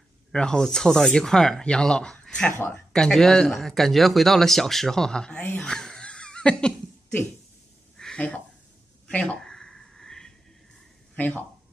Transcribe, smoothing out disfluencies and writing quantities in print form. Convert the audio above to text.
然后凑到一块儿养老，太好了，感觉回到了小时候哈。哎呀，对，很好，很好，很好。